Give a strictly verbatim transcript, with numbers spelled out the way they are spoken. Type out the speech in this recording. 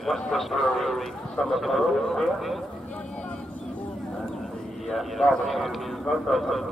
Western Brewery Summer Brew here. And the uh, barbecue both open.